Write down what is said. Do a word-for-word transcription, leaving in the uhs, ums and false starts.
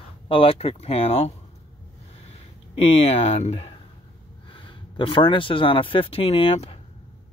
Electric panel, and the furnace is on a fifteen amp.